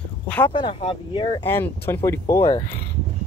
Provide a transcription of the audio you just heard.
What happened to Javier and 2044?